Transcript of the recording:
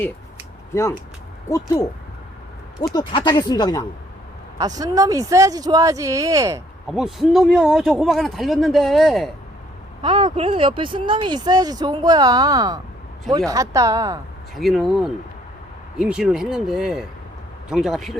그냥 꽃도 다 따겠습니다, 그냥. 아, 순놈이 있어야지 좋아하지. 아, 뭔 순놈이요. 저 호박 하나 달렸는데. 아, 그래도 옆에 순놈이 있어야지 좋은 거야. 뭘 자기야. 다 따. 자기는 임신을 했는데 정자가 필요해.